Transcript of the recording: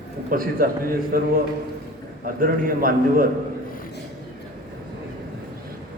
उपस्थित असलेले सर्व आदरणीय मान्यवर.